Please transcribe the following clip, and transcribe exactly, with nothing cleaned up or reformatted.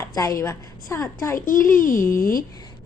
ใจวะสะใจอีหลี